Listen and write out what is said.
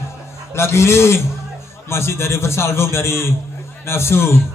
Lagu ini masih dari first album dari Nafsu.